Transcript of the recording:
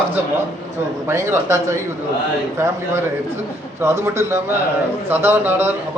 அம்மா. ஸோ பயங்கர அட்டாச் ஆகி ஒரு ஃபேமிலி மாதிரி ஆயிடுச்சு. ஸோ அது மட்டும் இல்லாமல் சதா நாடார்.